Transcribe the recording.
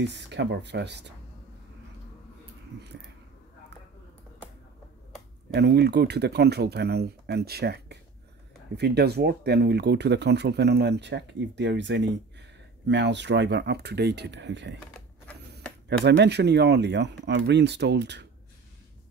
This cover first. Okay. And we'll go to the control panel and check. If it does work, then we'll go to the control panel and check if there is any mouse driver up to date. Okay. As I mentioned earlier, I reinstalled.